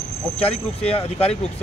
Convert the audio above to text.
औपचारिक रूप से या आधिकारिक रूप से।